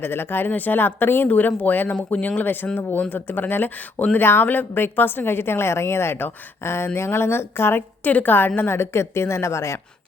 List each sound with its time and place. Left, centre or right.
0.0 s a woman's voice: left
0.5 s a woman's voice: left
8.0 s a woman's voice: left